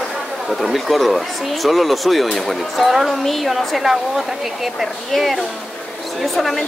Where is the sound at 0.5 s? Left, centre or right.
Centre.